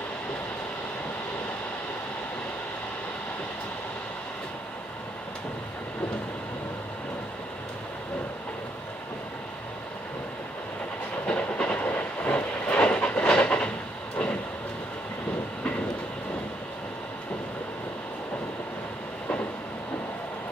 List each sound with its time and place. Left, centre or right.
11.2 s train: left